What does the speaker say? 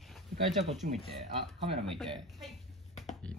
ひかりちゃんこっち向いて。あ、カメラ向いて。はい。